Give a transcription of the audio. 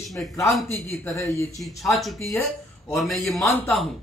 में क्रांति की तरह ये चीज छा चुकी है। और मैं ये मानता हूं।